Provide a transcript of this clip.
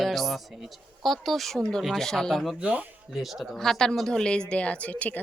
দেওয়া আছে, এই যে। কত সুন্দর মাশাআল্লাহ। হাতার মধ্যে লেসটা দেওয়া আছে। হাতার মধ্যেও লেস দেয়া আছে, ঠিক।